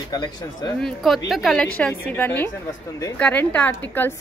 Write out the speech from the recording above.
Collections. కొత్త collections ఇవన్నీ. వస్తుంది. Current articles.